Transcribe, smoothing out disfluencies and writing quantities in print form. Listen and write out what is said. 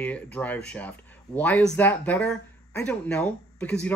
Driveshaft. Why is that better? I don't know, because you